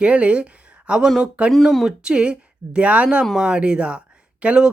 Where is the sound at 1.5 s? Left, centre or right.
Centre.